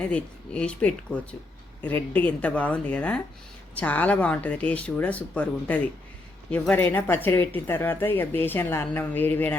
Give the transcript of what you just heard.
వేసి పెట్టుకోవచ్చు. రెడ్గా ఎంత బాగుంది కదా, చాలా బాగుంటుంది. టేస్ట్ కూడా సూపర్గా ఉంటుంది. ఎవరైనా పచ్చడి పెట్టిన తర్వాత ఇక బేసన్లో అన్నం వేడి వేడి.